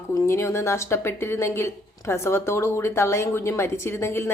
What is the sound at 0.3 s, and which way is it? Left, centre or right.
A woman's voice, left.